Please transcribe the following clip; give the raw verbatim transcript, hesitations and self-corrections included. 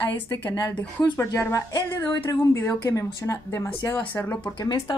A este canal de Hunsberg Yarba. El día de hoy traigo un video que me emociona demasiado hacerlo porque me he estado